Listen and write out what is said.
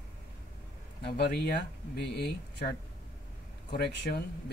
Navaria, BA, chart correction.